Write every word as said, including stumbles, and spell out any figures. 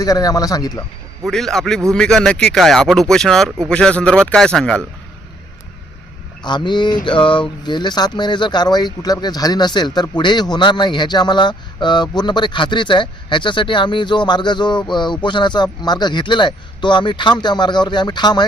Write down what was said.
अधिकाऱ्यांनी आम्हाला सांगितलं. पुढील आपली भूमिका नक्की काय? आपण उपोषणावर उपोषणासंदर्भात काय सांगाल? आम्ही अ, गेले सात महिने जर कारवाई कुठल्या प्रकारे झाली नसेल तर पुढेही होणार नाही ह्याची आम्हाला अ, पूर्णपणे खात्रीच आहे. ह्याच्यासाठी आम्ही जो मार्ग जो अ, उपोषणाचा मार्ग घेतलेला आहे तो आम्ही ठाम त्या मार्गावरती आम्ही ठाम आहे.